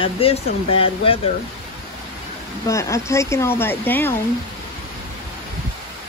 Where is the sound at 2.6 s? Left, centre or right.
Centre.